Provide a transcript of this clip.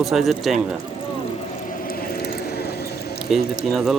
সাইজের ট্যাংরা কেজিতে 3000।